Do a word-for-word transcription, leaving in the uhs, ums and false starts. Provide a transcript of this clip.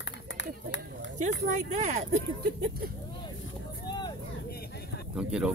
Just like that. Don't get over.